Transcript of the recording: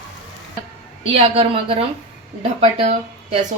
या गरमागरम धपाटं त्यासोबत.